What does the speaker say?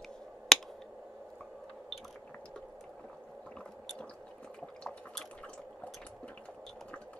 (no speech)